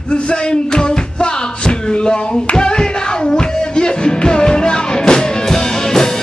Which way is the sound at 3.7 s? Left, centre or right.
Left.